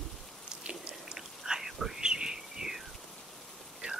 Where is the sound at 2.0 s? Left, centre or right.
Centre.